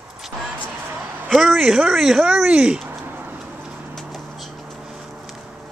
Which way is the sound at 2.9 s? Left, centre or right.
Right.